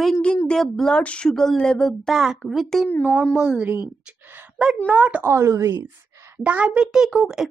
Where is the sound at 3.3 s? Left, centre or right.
Centre.